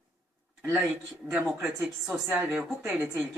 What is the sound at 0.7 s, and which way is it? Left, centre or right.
Speech, centre.